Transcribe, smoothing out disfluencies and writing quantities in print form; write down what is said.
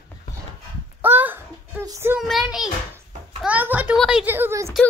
Oh, there's too many. Oh, what do I do? There's too